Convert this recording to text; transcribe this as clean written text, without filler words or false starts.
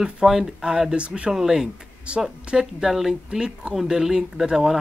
Find a description link. So take that link, click on the link that I want.